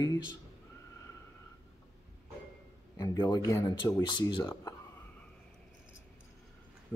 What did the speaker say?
And go again until we seize up.